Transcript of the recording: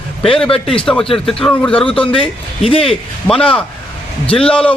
పేరు పెట్టి ఇష్టం వచ్చినట్టు తిట్టడం కూడా జరుగుతుంది. ఇది మన జిల్లాలో.